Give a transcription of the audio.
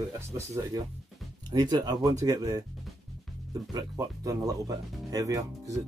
This is it here. I want to get the brickwork done a little bit heavier because it